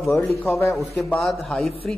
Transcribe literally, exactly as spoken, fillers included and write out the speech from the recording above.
Word लिखा हुआ है, उसके बाद हाई।